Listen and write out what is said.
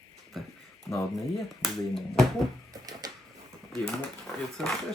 Так, на одне є, додаємо муку. І це все.